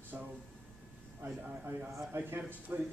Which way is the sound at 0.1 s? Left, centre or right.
Right.